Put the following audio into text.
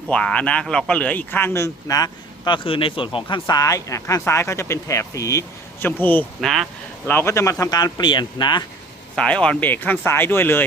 ขวานะ เราก็เหลืออีกข้างหนึ่งนะ ก็คือในส่วนของข้างซ้ายนะข้างซ้ายเขาจะเป็นแถบสีชมพูนะ เราก็จะมาทำการเปลี่ยนนะ สายอ่อนเบรกข้างซ้ายด้วยเลย